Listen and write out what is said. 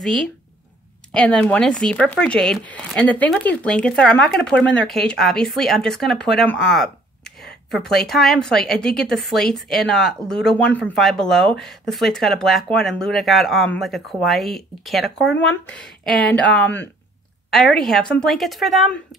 Z. And then one is Zebra for Jade. And the thing with these blankets are, I'm not going to put them in their cage, obviously. I'm just going to put them up for playtime. So I did get the Slates in a Luda one from Five Below. The Slates got a black one, and Luda got like a kawaii catacorn one. And I already have some blankets for them.